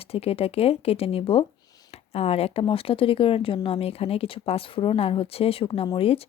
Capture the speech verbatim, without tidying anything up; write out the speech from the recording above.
থেকে এটাকে কেটে নিব। আর একটা মশলা তৈরি করার জন্য আমি এখানে কিছু পাঁচফোড়ন আর হচ্ছে শুকনা মরিচ।